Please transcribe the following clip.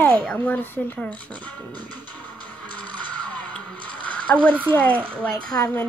Hey, I'm gonna send her something. I'm gonna see her, like, how many.